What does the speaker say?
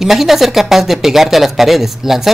Imagina ser capaz de pegarte a las paredes, lanzar